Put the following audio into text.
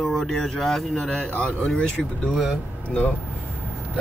Rodeo Drive, you know that. Only rich people do here, you know.